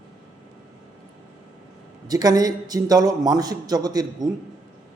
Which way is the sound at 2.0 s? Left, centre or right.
Centre.